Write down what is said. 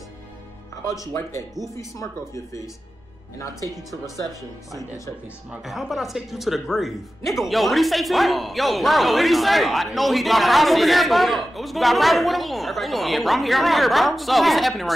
How about you wipe that goofy smirk off your face, and I'll take you to reception so you can check in. And how about I take you to the grave? Nigga, yo, what did he say to you? Yo, bro, what did he say? I know he did not say that, bro. What's going on? Problem with him? Hold on, yeah, bro, I'm here, bro. What's up? What's happening right